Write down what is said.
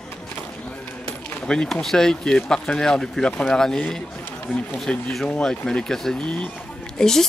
Runic Conseil qui est partenaire depuis la première année, Runic Conseil Dijon avec Malek Assadi. Et juste